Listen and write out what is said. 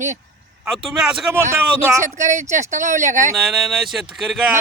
अहो, तुम्ही असं का बोलताय हो? तुम्ही शेतकरी चेष्टा लावल्या काय? नाही नाही नाही, शेतकरी काय.